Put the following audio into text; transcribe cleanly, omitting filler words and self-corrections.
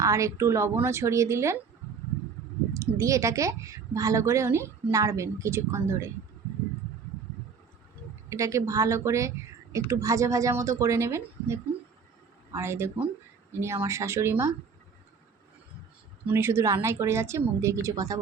আর একটু লবণও ছড়িয়ে দিলেন। দিয়ে এটাকে ভালো করে উনি নাড়বেন কিছুক্ষণ ধরে। এটাকে ভালো করে একটু ভাজা ভাজা মতো করে নেবেন। দেখুন, আর এই দেখুন ইনি আমার শাশুড়ি মা, উনি শুধু রান্নাই করে যাচ্ছে, মুখ দিয়ে কিছু কথা।